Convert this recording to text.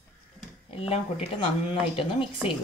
എല്ലാം കൂട്ടിയിട്ട് നന്നായിട്ടൊന്ന് മിക്സ് ചെയ്തു.